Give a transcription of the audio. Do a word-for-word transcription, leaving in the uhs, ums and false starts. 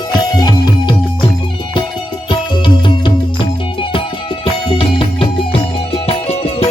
(no speech)